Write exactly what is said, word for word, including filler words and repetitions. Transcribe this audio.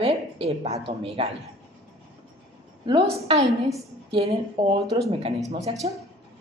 Haber hepatomegalia. Los A I N E S tienen otros mecanismos de acción.